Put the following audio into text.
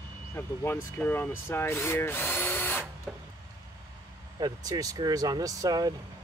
Have the one screw on the side here. Have the two screws on this side.